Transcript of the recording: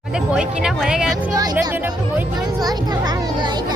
আমাদের বই কিনা হয়ে গেছে, নীলের জন্য একটু বই কিনেছি।